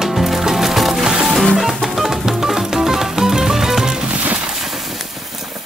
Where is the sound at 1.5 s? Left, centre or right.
Centre.